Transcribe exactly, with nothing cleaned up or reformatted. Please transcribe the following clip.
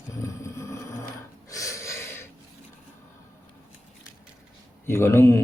이거는.